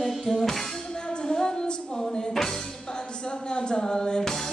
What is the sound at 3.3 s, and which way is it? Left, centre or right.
Music, left.